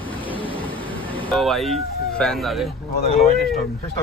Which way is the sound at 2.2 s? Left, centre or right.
Centre.